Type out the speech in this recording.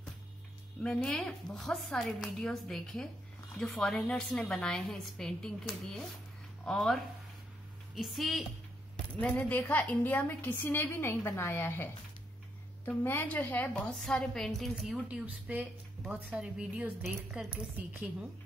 मैंने बहुत सारे वीडियोस देखे जो फॉरेनर्स ने बनाए हैं इस पेंटिंग के लिए, और इसी मैंने देखा इंडिया में किसी ने भी नहीं बनाया है। तो मैं जो है बहुत सारे पेंटिंग्स यूट्यूब पे बहुत सारे वीडियोस देख करके सीखी हूँ।